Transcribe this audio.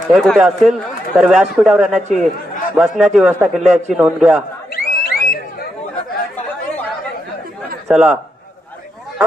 हे कुठे असतील तर व्यासपीठावर येण्याची, बसण्याची व्यवस्था केली याची नोंद घ्या. चला.